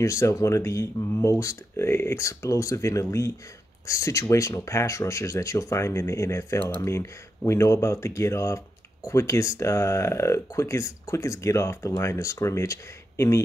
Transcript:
Yourself one of the most explosive and elite situational pass rushers that you'll find in the NFL. I mean, we know about the get off, quickest get off the line of scrimmage in the